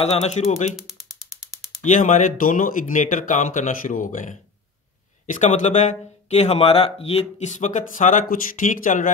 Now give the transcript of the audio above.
आवाज़ आना शुरू हो गई। ये हमारे दोनों इग्नाइटर काम करना शुरू हो गए हैं। इसका मतलब है कि हमारा ये इस वक्त सारा कुछ ठीक चल रहा है।